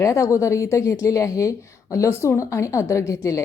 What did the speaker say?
सगळ्यात अगोदर इथं घेतलेले आहे लसूण आणि अद्रक घेतलेले आहे.